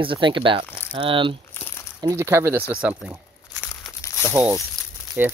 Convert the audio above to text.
To think about. I need to cover this with something. The holes. If